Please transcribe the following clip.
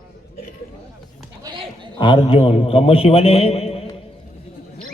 Arjun कमशीवाले.